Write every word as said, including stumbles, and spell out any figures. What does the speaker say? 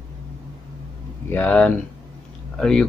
Yan. Are you